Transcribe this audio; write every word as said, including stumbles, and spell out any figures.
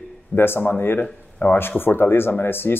dessa maneira. Eu acho que o Fortaleza merece isso.